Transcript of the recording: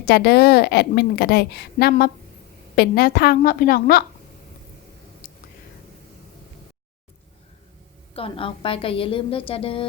จ้าเด้อแอดมินก็ได้นำมา เป็นแนวทางเนาะพี่น้องเนาะ ก่อนออกไปก็อย่าลืมเด้อจ้าเด้อ